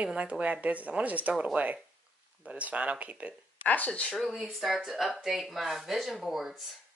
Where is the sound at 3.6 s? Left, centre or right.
Left.